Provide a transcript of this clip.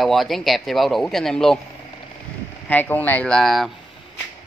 Quò chén kẹp thì bao đủ cho anh em luôn. Hai con này là.